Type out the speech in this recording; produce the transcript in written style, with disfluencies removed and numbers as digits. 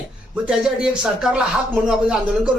मग त्याच्यासाठी एक सरकारला हाक म्हणून आपण आंदोलन करू.